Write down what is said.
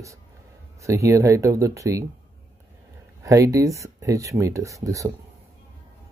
So here height of the tree, height is h meters, this one.